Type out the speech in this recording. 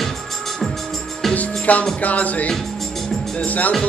This is the Kamikaze. It sounds a